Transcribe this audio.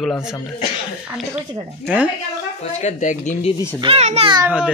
আনছি আমরা। হ্যাঁ, দেখ ডিম দিয়ে দিছে। হ্যাঁ।